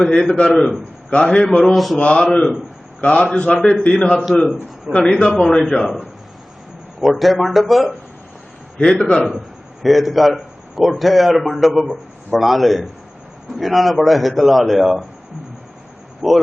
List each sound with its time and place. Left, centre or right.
0.0 s a man's voice: centre
2.0 s a man's voice: centre
5.8 s a man's voice: centre
8.8 s a man's voice: centre
9.8 s a man's voice: centre
16.2 s a man's voice: centre